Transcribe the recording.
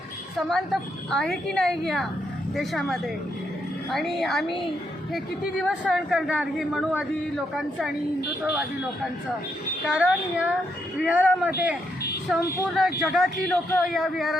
समानता आहे की नाही या देशामध्ये? आणि आम्ही हे किती दिवस सहन करणार हे मनुवादी लोकांचं आणि हिंदुत्ववादी लोकांचं? कारण या विहारामध्ये संपूर्ण जगातली लोकं या विहारात.